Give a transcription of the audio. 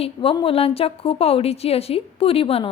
व मुलांच्या खूप आवडीची अशी पुरी बनवणार.